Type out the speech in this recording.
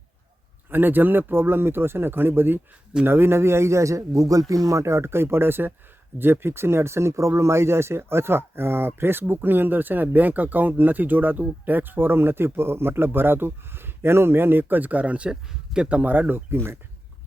અને જેમને પ્રોબ્લેમ મિત્રો છે ને ઘણી બધી નવી નવી આવી જાય છે, ગૂગલ પિન માટે અટકાઈ પડે છે, જે ફિક્સની એડસની પ્રોબ્લેમ આવી જાય છે, અથવા ફેસબુકની અંદર છે ને બેંક અકાઉન્ટ નથી જોડાતું, ટેક્સ ફોર્મ નથી મતલબ ભરાતું, એનું મેન એક જ કારણ છે કે તમારા ડોક્યુમેન્ટ.